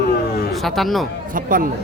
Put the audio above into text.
57? 56।